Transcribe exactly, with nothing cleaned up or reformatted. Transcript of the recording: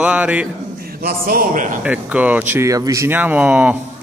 Là sopra. Ecco, ci avviciniamo.